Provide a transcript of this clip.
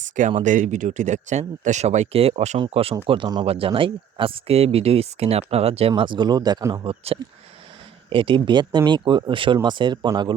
আজকে আমাদের এই ভিডিওটি দেখছেন, তাই সবাইকে অসংখ্য অসংখ্য ধন্যবাদ জানাই। আজকে ভিডিও স্ক্রিনে আপনারা যে মাছগুলো দেখানো হচ্ছে, এটি ভিয়েতনামি শোল মাছের পোনাগুলো।